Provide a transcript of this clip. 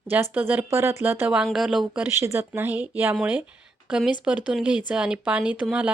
जास्त जर परतलं तर वांगं लवकर शिजत नाही, यामुळे कमीच परतून घ्यायचं आणि पाणी तुम्हाला.